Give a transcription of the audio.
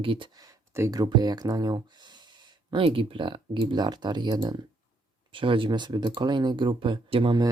Git w tej grupie jak na nią. No i Gibraltar 1. Przechodzimy sobie do kolejnej grupy, gdzie mamy